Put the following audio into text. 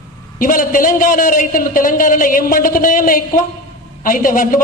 ఇవాళ తెలంగాణ రైతులు తెలంగాణలో ఏం పండుతున్నాయన్నా ఎక్కువ అయితే వడ్లు.